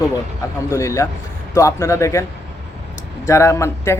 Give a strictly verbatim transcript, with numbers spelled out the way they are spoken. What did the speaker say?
খবর, আলহামদুলিল্লাহ। তো আপনারা দেখেন, যারা মানে।